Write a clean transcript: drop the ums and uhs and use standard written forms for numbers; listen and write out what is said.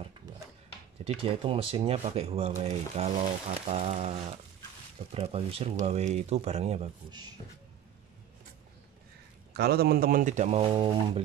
2. Jadi dia itu mesinnya pakai Huawei. Kalau kata beberapa user, Huawei itu barangnya bagus. Kalau teman-teman tidak mau membeli